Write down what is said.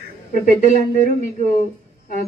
ఇప్పుడు పెద్దలందరూ మీకు.